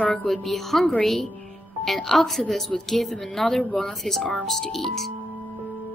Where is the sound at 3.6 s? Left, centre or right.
Left.